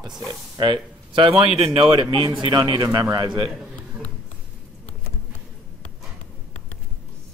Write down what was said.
Opposite, right? So I want you to know what it means. You don't need to memorize it.